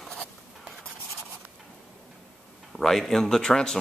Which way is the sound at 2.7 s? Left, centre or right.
Centre.